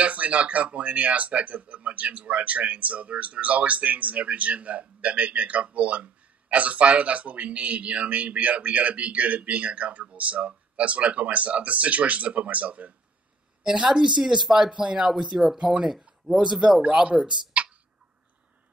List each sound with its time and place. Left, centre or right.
0.0 s speech: right
13.8 s speech: centre
14.4 s speech: centre
14.7 s speech: right
15.1 s speech: centre
15.5 s speech: right
16.3 s speech: centre
17.1 s speech: right
17.5 s a sound: right